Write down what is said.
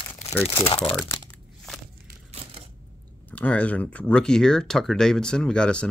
Very cool card. All right, there's a rookie here, Tucker Davidson. We got us an